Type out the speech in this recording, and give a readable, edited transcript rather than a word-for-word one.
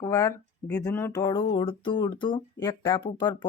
વાર ગીધનું ટોળું ઉડતું ઉડતું એક ટાપુ પર.